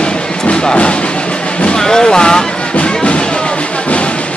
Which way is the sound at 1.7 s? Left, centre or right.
Left.